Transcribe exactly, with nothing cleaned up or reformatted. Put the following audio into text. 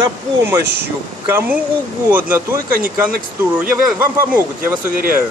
За помощью кому угодно, только не Канекс Туру. Я, вам помогут, я вас уверяю.